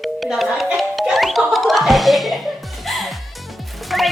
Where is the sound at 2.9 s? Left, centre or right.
Centre.